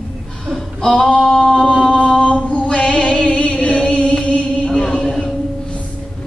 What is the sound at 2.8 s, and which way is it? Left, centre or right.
Music, left.